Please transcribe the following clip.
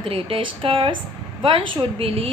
Greatest curse. One should believe.